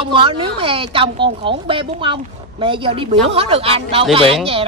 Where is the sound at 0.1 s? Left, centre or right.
Centre.